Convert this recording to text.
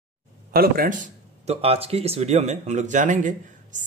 Hello friends, तो आज की इस वीडियो में हम लोग जानेंगे।